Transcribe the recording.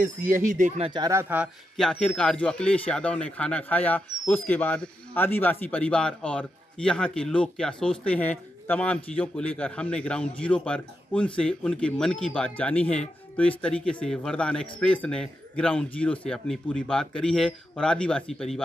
यही देखना चाह रहा था कि आखिरकार जो अखिलेश यादव ने खाना खाया उसके बाद आदिवासी परिवार और यहाँ के लोग क्या सोचते हैं। तमाम चीज़ों को लेकर हमने ग्राउंड जीरो पर उनसे उनके मन की बात जानी है। तो इस तरीके से वरदान एक्सप्रेस ने ग्राउंड जीरो से अपनी पूरी बात करी है और आदिवासी परिवार।